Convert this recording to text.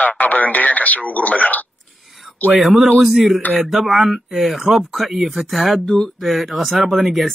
badan deegaankaas loogu gurmado. Waayahay, mudane wasiir, dabcan roobka iyo fatahaaddu khasaaro badan.